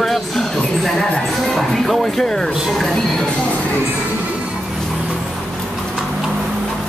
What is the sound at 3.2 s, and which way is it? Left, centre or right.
Music, centre.